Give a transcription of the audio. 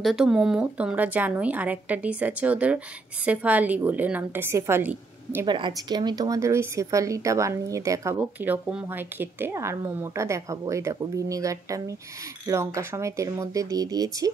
ওদের তো মোমো তোমরা জানোই, আর একটা ডিশ আছে ওদের শেফালি বলে নামটা, শেফালি। এবার আজকে আমি তোমাদের ওই শেফালিটা বানিয়ে দেখাবো কীরকম হয় খেতে, আর মোমোটা দেখাবো। এই দেখো ভিনেগারটা আমি লঙ্কা সমেত এর মধ্যে দিয়ে দিয়েছি।